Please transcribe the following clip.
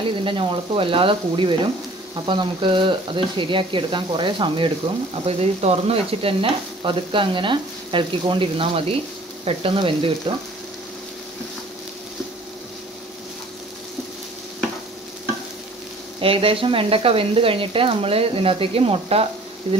ഇതിന്റെ ഞോളപ്പ് വല്ലാതെ കൂടി വരും. അപ്പോൾ നമുക്ക് അത് ശരിയാക്കിയെടുക്കാൻ കുറേ സമയമെടുക്കും. അപ്പോൾ ഇത് തുറന്ന് വെച്ചിട്ട് തന്നെ പതുക്കെ അങ്ങനെ ഇളക്കിക്കൊണ്ടിരുന്നാൽ മതി, പെട്ടെന്ന് വെന്ത് കിട്ടും. ഏകദേശം വെണ്ടക്ക വെന്ത് കഴിഞ്ഞിട്ട് നമ്മൾ ഇതിനകത്തേക്ക് മുട്ട ഇതിന്.